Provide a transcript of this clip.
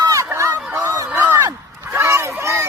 정동원!